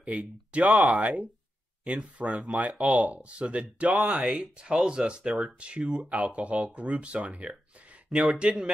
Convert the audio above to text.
A di in front of my ol. So the di tells us there are two alcohol groups on here. Now, it didn't